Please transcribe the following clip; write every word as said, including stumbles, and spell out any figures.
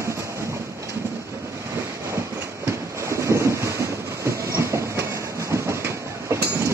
(no speech)